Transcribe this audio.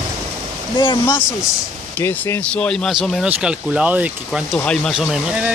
They are mussels. ¿Qué censo hay más o menos calculado de que cuántos hay más o menos?